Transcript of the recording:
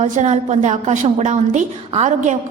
ప్రయోజనాలు పొందే అవకాశం కూడా ఉంది. ఆరోగ్య